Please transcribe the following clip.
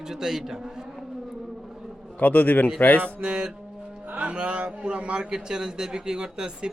জুতা এটা। কত দিবেন প্রাইস? আপনার আমরা পুরো মার্কেট চ্যালেঞ্জ দিয়ে বিক্রি করতে আসছি।